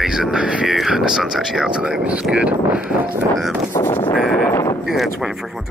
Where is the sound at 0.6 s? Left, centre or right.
Centre.